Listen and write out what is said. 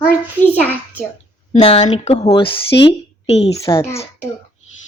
ہوسی سچ۔ نانک ہوسی بھی سچ۔